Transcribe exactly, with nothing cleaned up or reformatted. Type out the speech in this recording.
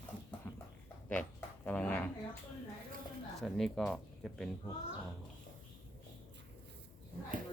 แตกกำลังงาม ส่วนนี้ก็จะเป็นพวก